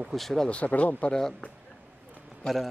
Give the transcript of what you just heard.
Un juicio oral, o sea, perdón, para